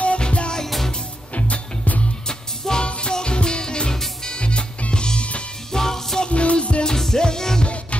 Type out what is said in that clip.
Dying, want some winning, want some losing, singing.